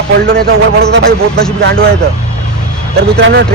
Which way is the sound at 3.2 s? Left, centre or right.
Right.